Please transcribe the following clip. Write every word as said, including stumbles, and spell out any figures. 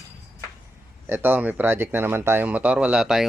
Ito, may project na naman tayong motor. Wala tayong